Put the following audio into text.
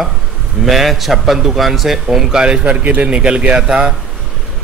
मैं 56 दुकान से ओमकारेश्वर के लिए निकल गया था।